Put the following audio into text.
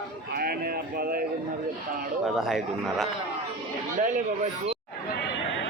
ఆయన 15.5 చెప్తున్నాడు. 15.5. ఉండాలి బాబాయ్.